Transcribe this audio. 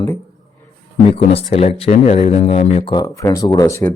మీకు నచ్చితే లైక్ చేయండి. అదేవిధంగా మీ యొక్క ఫ్రెండ్స్ కూడా షేర్.